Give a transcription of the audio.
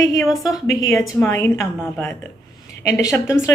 വസ്വഹ്ബിഹി അജ്മഈൻ. അമ്മാ ബഅദ്. എന്റെ ശബ്ദം.